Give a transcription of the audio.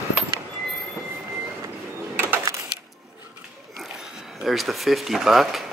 There's the 50 buck.